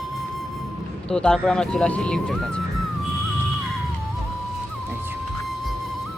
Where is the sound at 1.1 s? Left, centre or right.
Centre.